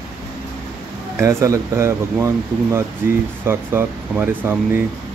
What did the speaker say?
ऐसा लगता है भगवान तुंगनाथ जी साक्षात हमारे सामने।